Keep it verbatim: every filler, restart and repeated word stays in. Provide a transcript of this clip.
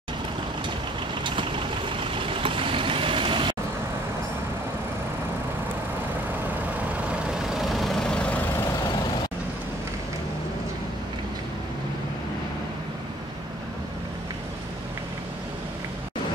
(no speech)